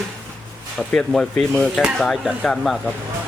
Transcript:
ประเภทมวยฝีมือแข้งซ้ายจัดจ้านมากครับ